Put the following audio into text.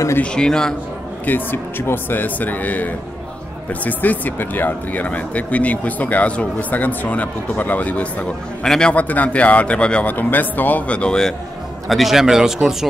Medicina che ci possa essere per se stessi e per gli altri, chiaramente. E quindi in questo caso questa canzone appunto parlava di questa cosa. Ma ne abbiamo fatte tante altre, poi abbiamo fatto un best of dove a dicembre dello scorso